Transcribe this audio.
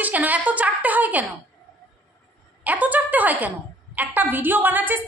কেন? এত চাটতে হয় কেন? এত চাটতে হয় কেন? একটা ভিডিও বানাচ্ছিস।